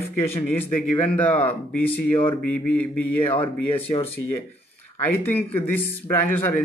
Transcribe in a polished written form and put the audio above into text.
Qualification is they given the BCA or BBA or BSc or CA. I think these branches are.